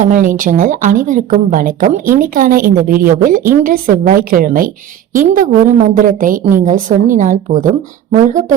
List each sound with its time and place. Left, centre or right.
0.0 s a woman's voice: right